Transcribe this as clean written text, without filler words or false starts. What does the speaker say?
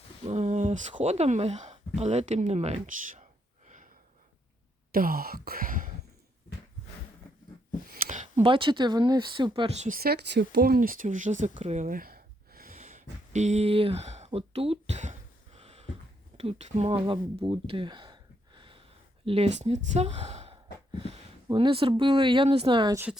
сходами, але тим не менш. Так. Бачите, вони всю першу секцію повністю вже закрили. І отут, тут мала б бути лестница. Вони зробили, я не знаю, чи